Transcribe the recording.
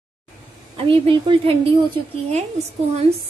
अब ये बिल्कुल ठंडी हो चुकी है, इसको हम